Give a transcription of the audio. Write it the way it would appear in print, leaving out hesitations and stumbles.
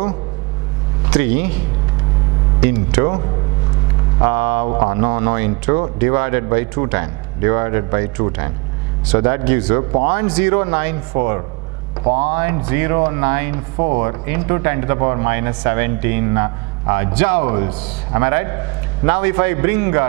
3 into no into divided by 210, divided by 210. So that gives you 0.094, 0.094 into 10 to the power minus 17 joules. Am I right? Now if I bring